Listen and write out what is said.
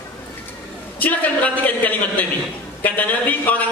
Silakan perhatikan kalimat Nabi. Kata Nabi, orang